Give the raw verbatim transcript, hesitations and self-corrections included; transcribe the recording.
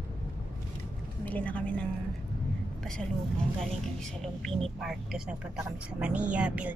Bumili na kami ng pasalubong. Galing kami sa Lumpini Park. Tapos nagpunta kami sa Mania Building.